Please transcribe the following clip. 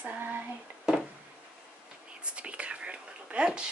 Side needs to be covered a little bit.